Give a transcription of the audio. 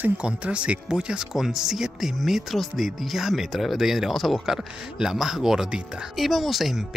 Encontrar secuoyas con 7 metros de diámetro. Vamos a buscar la más gordita. Y vamos a empezar.